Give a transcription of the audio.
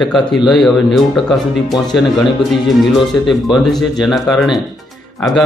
ટકાથી લઈ હવે 90% સુધી પહોંચશે અને ઘણી બધી જે મિલો છે તે બંધ છે, જેના કારણે આગામી